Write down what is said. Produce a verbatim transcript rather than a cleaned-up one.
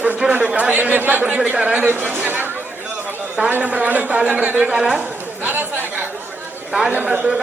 కుర్చీలు ఉండి కావాలి, నేను ఇస్తా కుర్చీలు ఇక్కడ రండి. Stall number one, stall number two కాలా? Stall number two.